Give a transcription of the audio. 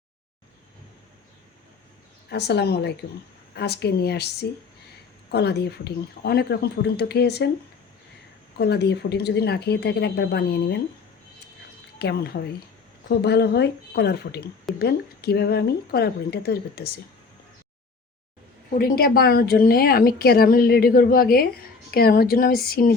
আসসালামু আলাইকুম। আজকে নিয়ে আসছি কলা দিয়ে ফুডিং। অনেক রকম ফুডিং তো খেয়েছেন, কলা দিয়ে ফুডিং যদি না খেয়ে থাকেন একবার বানিয়ে নেবেন, কেমন হবে, খুব ভালো হয় কলার ফুডিং। দেখবেন কীভাবে আমি কলার ফুডিংটা তৈরি করতেছি। পুডিংটা বানানোর জন্যে আমি ক্যারামেল রেডি করব। আগে ক্যারামেলের জন্য আমি চিনি।